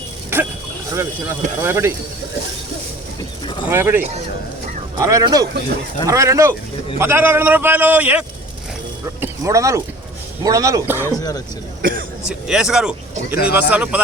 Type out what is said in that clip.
61, 61, 62, 62, 1600 రూపాయలు. 300, 300. ఏసు గారు 8 బస్తాలు.